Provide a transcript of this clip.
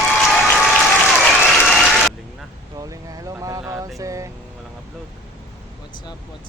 Rolling na. Rolling na. Hello mga Tagal nating ka-onse. walang upload. What's up, what's